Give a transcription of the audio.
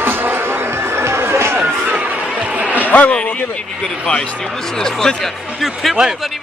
All right, well, we'll give it. Give you good advice, dude. Listen to this fucking guy. Dude, Pitbull doesn't even.